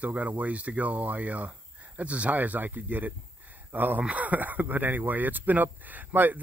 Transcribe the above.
Still got a ways to go. That's as high as I could get it. But anyway, it's been up.